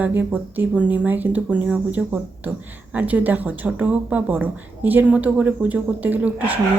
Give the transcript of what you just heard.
আগে প্রতি পূর্ণিমায় কিন্তু পূর্ণিমা পুজো করতো। আর যে দেখো ছোট হোক বা বড়, নিজের মতো করে পুজো করতে গেলেও একটু সময়।